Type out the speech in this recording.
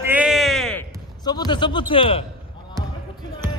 예. 서포트 서포트.